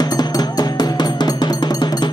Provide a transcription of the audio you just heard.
(no speech)